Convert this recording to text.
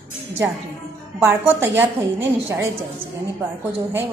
જાગૃતિ. બાળકો તૈયાર થઈને નિશાળે જાય છે, यानी બાળકો जो है.